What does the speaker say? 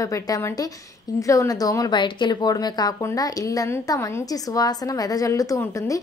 పెట్టామంటే ఇంట్లో ఉన్న దోమలు బయటికి వెళ్ళిపోవడమే కాకుండా ఇల్లంతా మంచి సువాసన వెదజల్లుతూ ఉంటుంది.